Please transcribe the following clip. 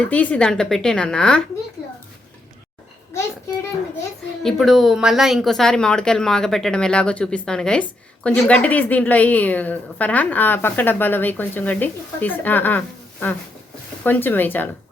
తీసి దాంట్లో పెట్టేనన్నా. ఇప్పుడు మళ్ళీ ఇంకోసారి మామిడికాయలు మాగపెట్టడం ఎలాగో చూపిస్తాను గైస్. కొంచెం గడ్డి తీసి దీంట్లో వేయి ఫర్హాన్, ఆ పక్క డబ్బాలో వేయి కొంచెం గడ్డి తీసి, కొంచెం వేయి చాలు.